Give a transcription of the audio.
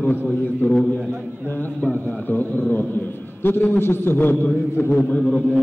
Про своє здоров'я на багато років. Дотримуючись цього принципу, ми виробляємо.